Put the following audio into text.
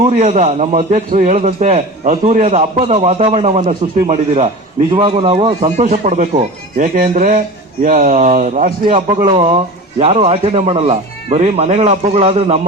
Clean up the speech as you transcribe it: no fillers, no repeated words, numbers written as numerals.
ಅದ್ದೂರಿಯಾದ, ನಮ್ಮ ಅಧ್ಯಕ್ಷರು ಹೇಳದಂತೆ ಅದ್ದೂರಿಯಾದ ಹಬ್ಬದ ವಾತಾವರಣವನ್ನು ಸೃಷ್ಟಿ ಮಾಡಿದ್ದೀರಾ. ನಿಜವಾಗೂ ನಾವು ಸಂತೋಷ ಪಡಬೇಕು. ಏಕೆಂದ್ರೆ ರಾಷ್ಟ್ರೀಯ ಹಬ್ಬಗಳು ಯಾರು ಆಚರಣೆ ಮಾಡಲ್ಲ, ಬರೀ ಮನೆಗಳ ಹಬ್ಬಗಳಾದ್ರೆ ನಮ್ಮ.